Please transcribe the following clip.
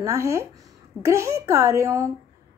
है। गृह कार्यों।